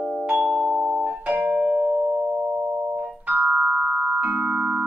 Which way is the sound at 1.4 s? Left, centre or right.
Centre.